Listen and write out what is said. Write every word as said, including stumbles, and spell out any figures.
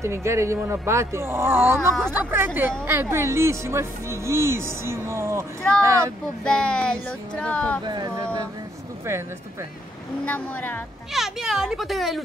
Gare di monopattini. Oh, ma questo prete è bellissimo, è fighissimo. Troppo è bello, troppo. Troppo bello, è stupendo, stupendo. Innamorata. Mia, mia nipote.